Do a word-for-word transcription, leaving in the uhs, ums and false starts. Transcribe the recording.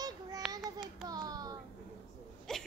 Big round of applause.